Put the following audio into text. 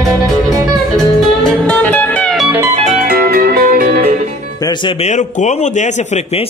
Perceberam como desce a frequência?